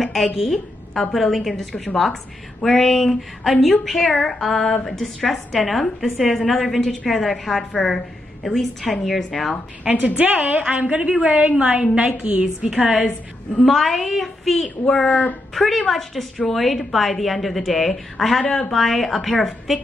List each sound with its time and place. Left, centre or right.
0.0 s a sound: centre
1.1 s a woman's voice: centre
10.0 s a woman's voice: right
13.7 s a woman's voice: centre
15.0 s speech: left
15.5 s a woman's voice: centre